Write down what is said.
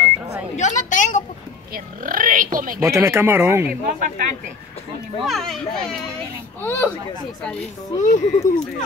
Yo no tengo. Qué rico me Vos tenés camarón. Limón bastante. Con limón.